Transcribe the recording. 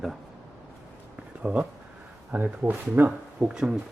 그래서 안에 들어오시면 복층.